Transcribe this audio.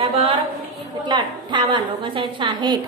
બરાબર? એટલે 58, 59, 60.